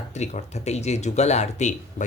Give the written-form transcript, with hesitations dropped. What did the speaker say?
অর্থাৎ এই যে যুগল আরতি বা।